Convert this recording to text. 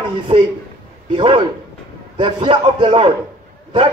He said, "Behold, the fear of the Lord, that